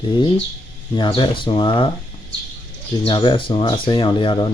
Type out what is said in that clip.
ဒီညာဘက်အစွန်ကအစိမ်းရောင်လေးကတော့